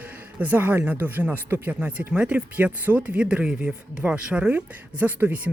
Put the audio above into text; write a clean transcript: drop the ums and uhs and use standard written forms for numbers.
Загальна довжина 115 метрів, 500 відривів. Два шари за 180.